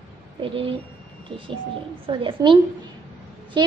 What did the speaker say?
Whether okay, so that's mean.